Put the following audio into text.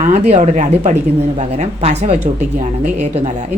ആദ്യം അവിടെ ഒരു അടി പഠിക്കുന്നതിന് പകരം പശ വെച്ചൊട്ടിക്കുകയാണെങ്കിൽ ഏറ്റവും നല്ലതാണ്.